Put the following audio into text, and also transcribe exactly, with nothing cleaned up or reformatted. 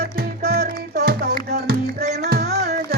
करीतो तौ चरणी प्रेमा.